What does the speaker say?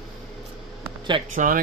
Techtronic.